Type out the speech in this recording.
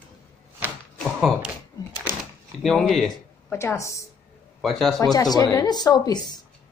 कितने होंगे ये? 50। 50 वस्त्र बनाए। 100 पीस।